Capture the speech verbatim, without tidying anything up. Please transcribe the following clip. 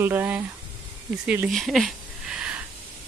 रहे हैं इसीलिए।